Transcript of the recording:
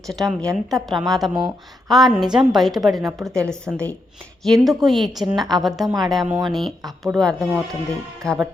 ఎంత ప్రమాదమో ఆ నిజం బయటపడినప్పుడు తెలుస్తుంది. ఎందుకు ఈ చిన్న అబద్ధం ఆడాము అని అప్పుడు అర్థమవుతుంది. కాబట్టి.